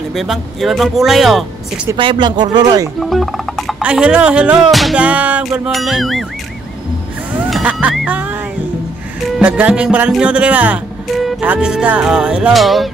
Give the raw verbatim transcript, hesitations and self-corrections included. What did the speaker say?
Iba-ibang, iba-ibang kulay oh. sixty-five lang corduroy. Ay, hello, hello, madam. Good morning. Daghan kayong brand new diri ba? Agi sa ta. Oh, hello.